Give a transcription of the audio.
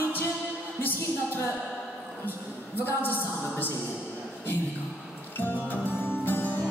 Liedje, misschien dat we gaan ze samen bezingen. Here we go.